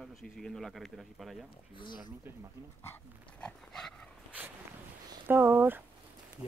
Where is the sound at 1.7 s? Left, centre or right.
Left.